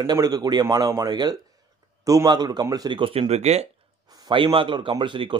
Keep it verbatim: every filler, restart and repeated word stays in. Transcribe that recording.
ரெண்டும் எடுக்கக்கூடிய மாணவ மாணவிகள் டூ மார்க்கில் ஒரு கம்பல்சரி கொஸ்டின் இருக்குது, ஃபைவ் மார்க்கில் ஒரு கம்பல்சரி.